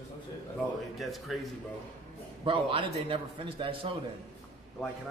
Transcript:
Bro, it gets crazy, bro. Bro, why did they never finish that show then? Like, can